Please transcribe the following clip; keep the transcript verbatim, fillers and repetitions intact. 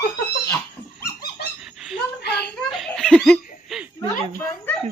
ನನ್ನ ಬಂಗಾರ.